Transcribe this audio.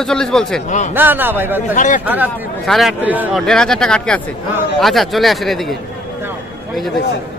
40 বলছেন? না না ভাই, 38.5। ও, 1500 টাকা আটকে আছে। আচ্ছা, চলে আসেন এদিকে। এই যে দেখছেন।